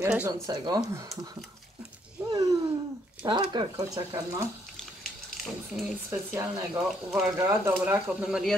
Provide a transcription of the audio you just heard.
Śmierdzącego. Taka kocia karma. Więc nic specjalnego. Uwaga, dobra, kot numer 1.